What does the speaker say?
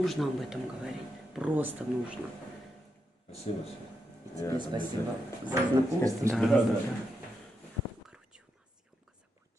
Нужно об этом говорить. Просто нужно. Спасибо. И тебе спасибо за знакомство. Да. Короче, у нас съемка закончилась.